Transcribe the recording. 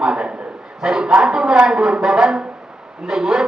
இருக்கிறது. சரி, காட்டுமிராண்டி என்பவன் இந்த